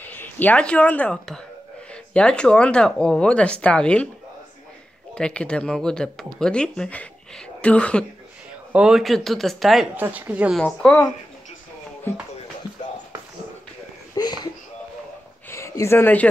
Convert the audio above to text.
Ja ću onda, opa, ja ću onda ovo da stavim, čekaj da mogu da pogodim, tu, ovo ću tu da stavim, sad ću kad idem okolo. I sad neću.